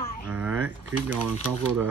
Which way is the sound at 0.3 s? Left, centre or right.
Centre.